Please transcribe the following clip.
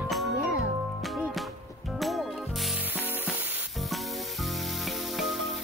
Yeah, big hole.